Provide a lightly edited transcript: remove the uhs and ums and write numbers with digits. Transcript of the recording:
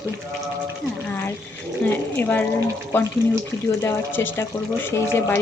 হ্যাঁ, আর এবার continue video দেওয়ার চেষ্টা করব। সেই যে বাড়ি।